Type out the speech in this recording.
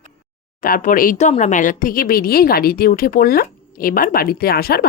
তারপর এই তো আমরা মেলার থেকে বেরিয়ে গাড়িতে উঠে পড়লাম। এবার বাড়িতে আসার।